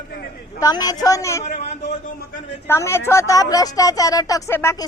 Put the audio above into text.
તમે છો ને, તમે છો તો આ ભ્રષ્ટાચાર અટકશે, બાકી.